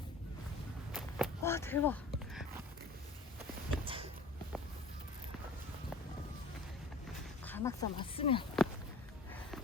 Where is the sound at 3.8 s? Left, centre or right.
Centre.